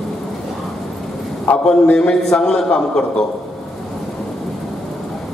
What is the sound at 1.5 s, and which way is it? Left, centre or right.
Speech, left.